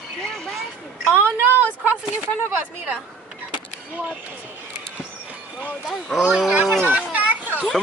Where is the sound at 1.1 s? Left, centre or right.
Right.